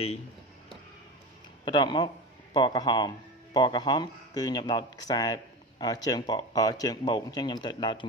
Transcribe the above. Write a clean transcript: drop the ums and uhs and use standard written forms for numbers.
បន្ទាប់មកពណ៌ក្រហមពណ៌ក្រហមគឺខ្ញុំដោតខ្សែជើងពណ៌ជើងបូកអញ្ចឹងខ្ញុំទៅដោត។